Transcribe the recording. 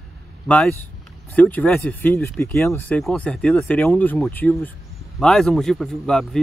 Mas se eu tivesse filhos pequenos, com certeza seria um dos motivos, mais um motivo para